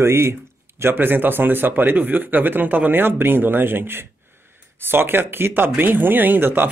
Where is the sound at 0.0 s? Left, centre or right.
Right.